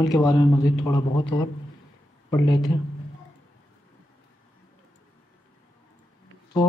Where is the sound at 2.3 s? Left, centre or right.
Centre.